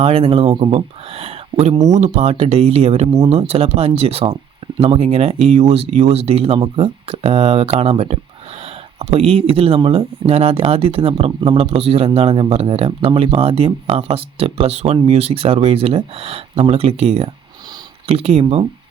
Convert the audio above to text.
താഴെ നിങ്ങൾ നോക്കുമ്പം ഒരു 3 പാട്ട് ഡെയിലി അവർ 3 ചിലപ്പോൾ 5 സോങ് നമുക്കിങ്ങനെ ഈ USDയിൽ നമുക്ക് കാണാൻ പറ്റും. അപ്പോൾ ഇതിൽ ഞാൻ ആദ്യത്തെ നമ്മുടെ പ്രൊസീജിയർ എന്താണെന്ന് ഞാൻ പറഞ്ഞുതരാം. നമ്മളിപ്പോൾ ആദ്യം ആ ഫസ്റ്റ് +1 മ്യൂസിക് സർവീസിൽ നമ്മൾ ക്ലിക്ക് ചെയ്യുക. ക്ലിക്ക് ചെയ്യുമ്പം